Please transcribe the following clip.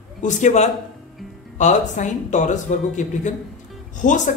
उसके बाद earth sign Taurus, Virgo, Capricorn. हो सकता।